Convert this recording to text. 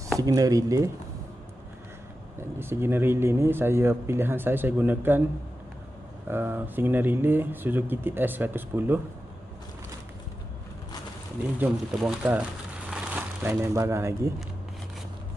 Signal relay. Jadi signal relay ni pilihan saya gunakan signal relay Suzuki TS 110. Jadi jom kita bongkar lain-lain barang lagi.